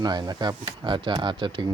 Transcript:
หน่อยนะครับ อาจจะถึง